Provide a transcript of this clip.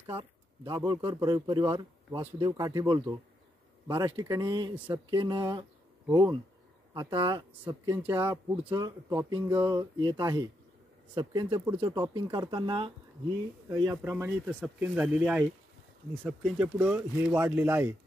नमस्कार, दाभोळकर प्रयोग परिवार, वासुदेव काठे बोलतो. बऱ्याच ठिकाणी सबकेन होऊन आता सबकेनच्या पुढचं टॉपिंग येत आहे. सबकेनचं पुढचं टॉपिंग करताना ही याप्रमाणे इथं सबकेन झालेली आहे आणि सबकेनच्या पुढं हे वाढलेलं आहे.